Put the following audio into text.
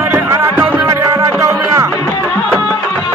De ala dawme ade ala dawme.